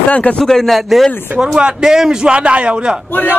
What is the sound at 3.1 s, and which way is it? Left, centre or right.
Speech, left.